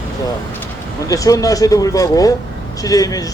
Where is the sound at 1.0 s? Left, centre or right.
Centre.